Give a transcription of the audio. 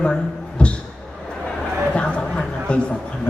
ไหม จะเอา2,000นะ เฮ้ย2,000